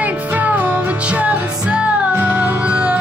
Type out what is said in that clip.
From the trellis of